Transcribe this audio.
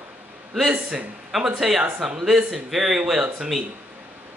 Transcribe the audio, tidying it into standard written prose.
Listen, I'm gonna tell y'all something. Listen very well to me.